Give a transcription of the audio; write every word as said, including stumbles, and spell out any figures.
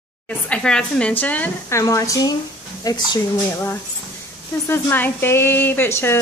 I forgot to mention, I'm watching Extreme Weight Loss. This is my favorite show.